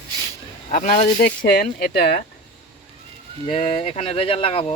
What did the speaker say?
আপনারা যে দেখছেন এটা যে এখানে রেজার লাগাবো।